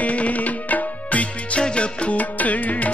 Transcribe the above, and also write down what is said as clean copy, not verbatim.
പിച്ചകപ്പൂക്കൾ.